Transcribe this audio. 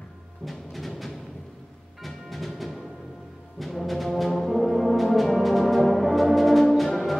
(no speech)